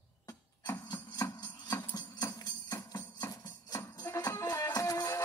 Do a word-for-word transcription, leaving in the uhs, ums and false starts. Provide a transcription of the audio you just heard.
(no speech)